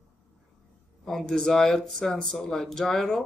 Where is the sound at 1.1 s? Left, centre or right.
Centre.